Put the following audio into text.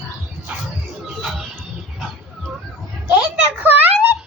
এই দেখো।